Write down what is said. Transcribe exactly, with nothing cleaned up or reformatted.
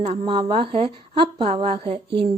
அம்மாவாக அப்பாவாக என்.